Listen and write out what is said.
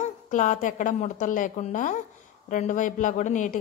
Cloth ఎక్కడ ముడతలు లేకుండా రెండు వైపులా కూడా నీట్గా.